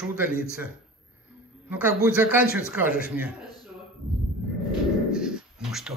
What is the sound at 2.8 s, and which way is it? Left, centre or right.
Speech, left.